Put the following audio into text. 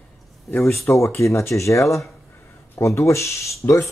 Eu estou aqui na tigela com 2